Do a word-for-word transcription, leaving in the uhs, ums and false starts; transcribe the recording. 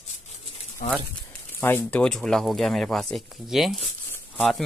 और भाई दो झोला हो गया मेरे पास, एक ये हाथ में।